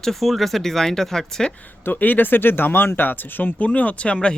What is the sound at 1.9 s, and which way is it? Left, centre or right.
Speech, left.